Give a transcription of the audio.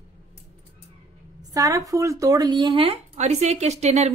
सारा फूल तोड़ लिए हैं और इसे एक स्टेनर।